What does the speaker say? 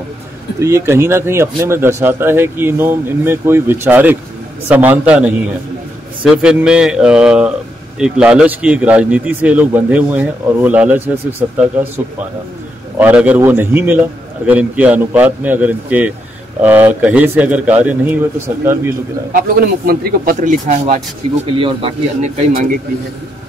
तो ये कहीं ना कहीं अपने में दर्शाता है कि इनमें कोई वैचारिक समानता नहीं है। सिर्फ इनमें एक लालच की एक राजनीति से ये लोग बंधे हुए हैं और वो लालच है सिर्फ सत्ता का सुख पाना। और अगर वो नहीं मिला, अगर इनके अनुपात में, अगर इनके कहे से अगर कार्य नहीं हुए तो सरकार भी ये लोग गिराए। आप लोगों ने मुख्यमंत्री को पत्र लिखा है वार्ड सचिवों के लिए और बाकी अन्य कई मांगे की है।